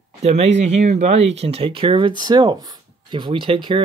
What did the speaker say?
The amazing human body can take care of itself if we take care